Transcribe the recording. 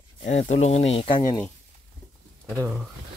Ini tolong ini ikannya nih. Aduh.